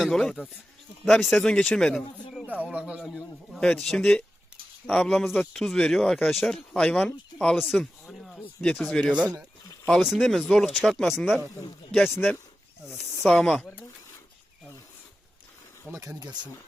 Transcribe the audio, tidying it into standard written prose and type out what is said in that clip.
Dolayı. Evet. Daha bir sezon geçirmedim. Daha oğlaklar emiyor. Evet, şimdi ablamız da tuz veriyor arkadaşlar. Hayvan alısın diye tuz veriyorlar. Alısın değil mi? Zorluk çıkartmasınlar. Gelsinler sağma. Ona kendi gelsin.